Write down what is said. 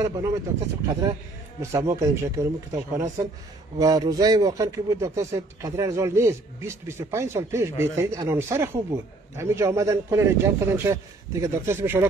به نام دکتر صاحب قدره مسما کردیم که اون کتابخانه هستن و روزای واقعا که بود دکتر صاحب قدره رزال نیست، 20 25 سال پیش بهترین announcer خوب بود. همینجا آمدن کل را جمع کردن که دیگه دکتر صاحب ان.